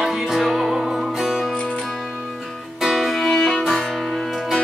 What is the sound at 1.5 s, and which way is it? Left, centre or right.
Music, left.